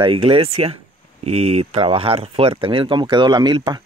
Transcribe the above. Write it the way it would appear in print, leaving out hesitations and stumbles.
La iglesia y trabajar fuerte. Miren cómo quedó la milpa.